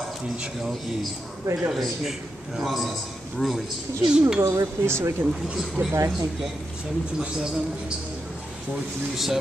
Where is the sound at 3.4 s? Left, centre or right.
Centre.